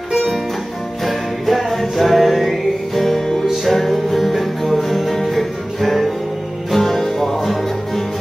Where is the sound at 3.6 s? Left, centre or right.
Centre.